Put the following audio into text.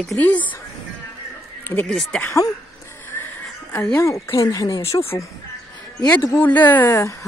L'église تاعهم. ايا وكاين هنايا شوفوا يا تقول.